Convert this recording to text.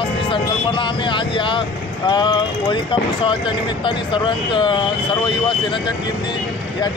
ही संकल्पना आम्ही आज या होलिका उत्सवाच्या निमित्ताने सर्व युवा सेनेच्या टीमने या.